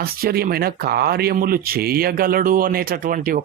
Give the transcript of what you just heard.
ఆశ్చర్యమైన కార్యములు చేయగలడు అనేటటువంటి.